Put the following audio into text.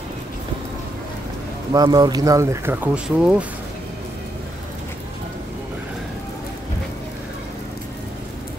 Mamy oryginalnych Krakusów.